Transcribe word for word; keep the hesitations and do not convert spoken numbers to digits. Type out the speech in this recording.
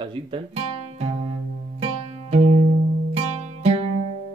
جدا.